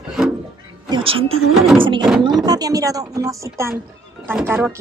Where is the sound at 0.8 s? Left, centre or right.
Centre.